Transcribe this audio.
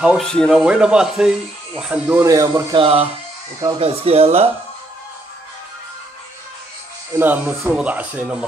Hawshiina way dhammaatay. Waxaan doonayaa markaa halkaa iska yaallaa inaanu isla wada cashayno.